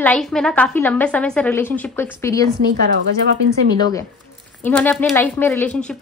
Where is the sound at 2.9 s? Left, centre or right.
Right.